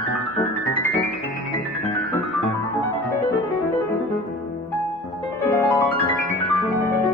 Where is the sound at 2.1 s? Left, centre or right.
Centre.